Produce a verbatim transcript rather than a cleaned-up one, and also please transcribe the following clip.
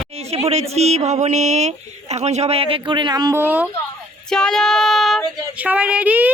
এসে পড়েছি ভবনে, এখন সবাই এক এক করে নামবো। চলো সবাই রেডি?